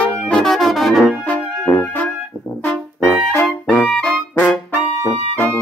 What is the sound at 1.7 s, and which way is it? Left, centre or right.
Music, left.